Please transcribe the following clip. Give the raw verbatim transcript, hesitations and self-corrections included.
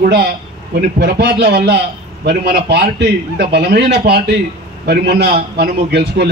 కూడా కొన్ని పొరపాట్ల వల్ల మరి మన పార్టీ ఇంత బలమైన పార్టీ మరి మొన్న మనము గెలుచుకోలేదు.